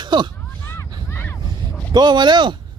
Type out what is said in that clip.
โก้มาเร็ว